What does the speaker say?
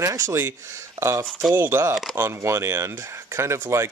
Actually fold up on one end, kind of like